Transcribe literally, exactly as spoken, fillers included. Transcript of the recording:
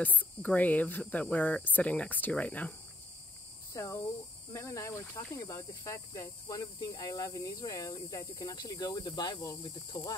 This grave that we're sitting next to right now. So Mel and I were talking about the fact that one of the things I love in Israel is that you can actually go with the Bible, with the Torah.